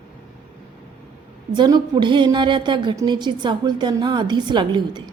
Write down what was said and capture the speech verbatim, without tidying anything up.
जणू पुढे येणाऱ्या त्या घटनेची चाहूल त्यांना आधीच लागली होती.